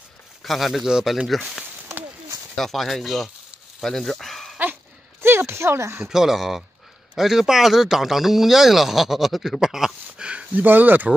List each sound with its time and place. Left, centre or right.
0.4 s speech: centre
5.2 s speech: right
6.0 s speech: centre
10.5 s speech: right